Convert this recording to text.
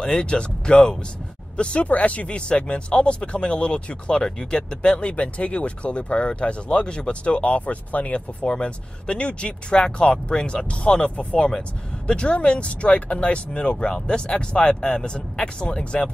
And it just goes. The super SUV segment's almost becoming a little too cluttered. You get the Bentley Bentayga, which clearly prioritizes luxury but still offers plenty of performance. The new Jeep Trackhawk brings a ton of performance. The Germans strike a nice middle ground. This X5M is an excellent example.